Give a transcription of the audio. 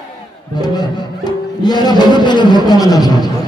ଇଆଡ଼େ ବହୁତ ଜଣ ଭକ୍ତମାନେ ଅଛନ୍।